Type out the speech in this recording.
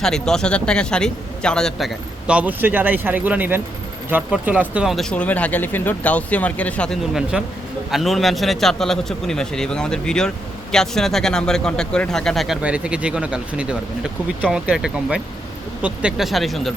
শাড়ি 10,000 টাকা শাড়ি 4,000 টাকায়। তো অবশ্যই যারা এই শাড়িগুলো নেবেন ঝটপট চলে আসতে হবে আমাদের শোরুমে, ঢাকা এলিফেন্ট রোড, গাউসিয়া মার্কেটের সাথে নূর ম্যানশন। আর নূর ম্যানশনের চারতলা হচ্ছে পূর্ণিমা শাড়ি। এবং আমাদের ভিডিওর ক্যাপশনে থাকা নাম্বারে কন্ট্যাক্ট করে ঢাকার বাইরে থেকে যে কোনো কালেকশন নিতে পারবেন। এটা খুবই চমৎকার একটা কম্বাইন, প্রত্যেকটা শাড়ি সুন্দর।